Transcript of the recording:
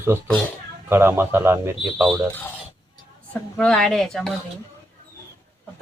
असतो खडा मसाला, मिरची पावडर. सगळं ॲड आहे याच्यामध्ये. फक्त.